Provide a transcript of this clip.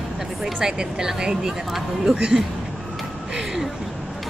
Sabi ko, excited ka lang kaya hindi ka makatulog.